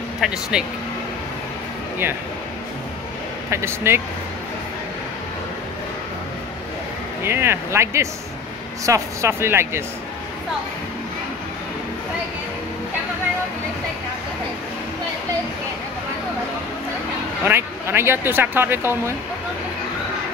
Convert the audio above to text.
Touch the snake. Yeah. Touch the snake. Yeah, like this. Soft, softly like this. អូនឯងយកទូរស័ព្ទថតវាកូនមួយ។